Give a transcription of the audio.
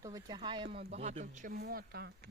Витягаємо, багато вчимо. Та.